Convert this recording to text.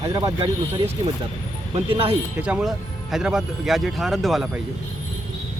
हैदराबाद गॅजेटनुसार STमध्ये जातात, पण ते नाही. त्याच्यामुळं हैदराबाद गॅजेट हा रद्द व्हायला पाहिजे.